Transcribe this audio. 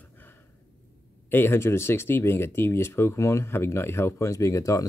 860 being a devious Pokemon, having 90 health points, being a Darkness